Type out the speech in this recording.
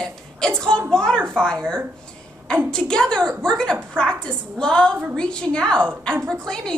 It's called Waterfire. And together, we're going to practice love reaching out and proclaiming.